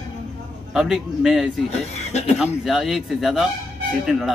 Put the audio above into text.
Public में ऐसी है कि हम एक से ज़्यादा सीटें लड़ा।